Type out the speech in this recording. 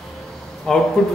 Output.